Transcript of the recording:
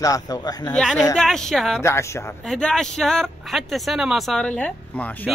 3 وإحنا يعني 11 شهر. 11 شهر. 11 شهر حتى سنة ما صار لها. ما شاء.